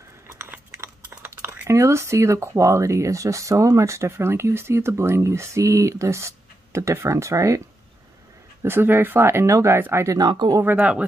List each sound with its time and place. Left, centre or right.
0.4 s a sound: right
1.7 s speech: right
8.6 s speech: right
10.0 s speech: right
10.8 s speech: centre